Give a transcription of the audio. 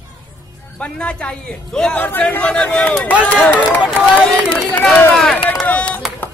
बनना चाहिए। 2% बनेगा।